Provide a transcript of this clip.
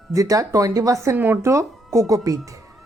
যেটা 20% মতো কোকোপিট।